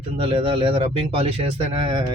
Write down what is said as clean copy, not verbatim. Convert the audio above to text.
అవుతుందా లేదా, లేదా రబ్బింగ్ పాలిష్ చేస్తేనే.